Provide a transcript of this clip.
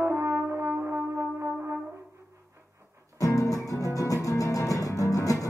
(no speech)